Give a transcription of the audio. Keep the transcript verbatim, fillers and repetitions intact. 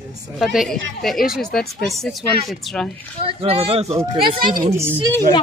But the, the issue is that the seats won't be dry. No, but that's okay. The seat won't be dry.